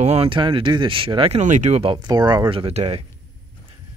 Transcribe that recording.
A long time to do this shit. I can only do about 4 hours of a day.